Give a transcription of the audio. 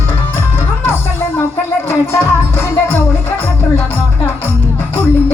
നോക്കല്ലേ നോക്കല്ലേ ചേട്ടാ, എന്റെ തോളി കണ്ടിട്ടുള്ള നോട്ടം. ഉള്ളിന്റെ.